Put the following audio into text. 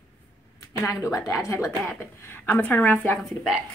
And I can do about that. I just had to let that happen. I'm gonna turn around so y'all can see the back.